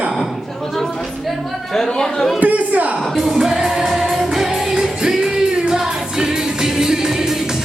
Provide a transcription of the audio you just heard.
Пісня!